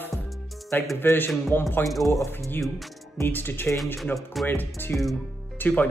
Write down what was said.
Like the version 1.0 of you needs to change and upgrade to 2.0.